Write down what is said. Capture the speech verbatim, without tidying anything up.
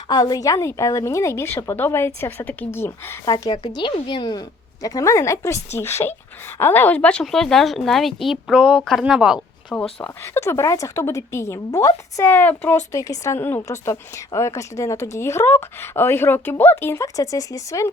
Але я не але мені найбільше подобається все-таки дім. Так як дім, він, як на мене, найпростіший. Але ось бачимо, хтось даже навіть і про карнавал проголосував. Тут вибирається, хто буде пігі. Бот — це просто якийсь ран- ну, просто е, якась людина, тоді игрок, е, игрок і бот, і інфекція — це якщо свинки.